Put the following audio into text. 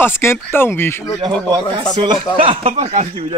Quente tá um bicho. Ele arrumou a caçula pra casa de William.